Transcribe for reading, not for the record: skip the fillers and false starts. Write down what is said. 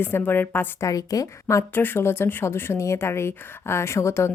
ডিসেম্বরের 5 তারিখে মাত্র 16 জন সদস্য নিয়ে তার এই সংগঠন।